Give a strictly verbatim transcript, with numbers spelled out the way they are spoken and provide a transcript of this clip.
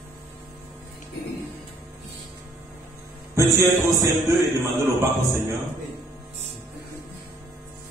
Peux-tu être au C M deux et demander le bac au Seigneur?